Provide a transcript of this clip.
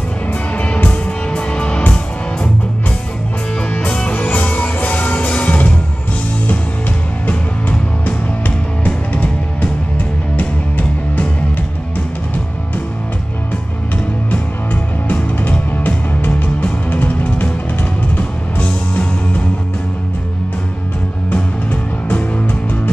(no speech)